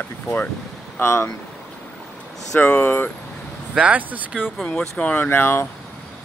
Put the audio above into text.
Happy for it. So that's the scoop on what's going on now.